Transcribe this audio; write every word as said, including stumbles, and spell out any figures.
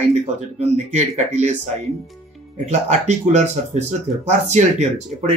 ଦେଖାଯାଉଛି, ଏଟା naked cartilage sign. ଏଟା ଆର୍ଟିକୁଲାର ସର୍ଫେସରେ ଥିବ, ପାର୍ସିଆଲ ଟିୟର ଅଛି ଏପଟେ।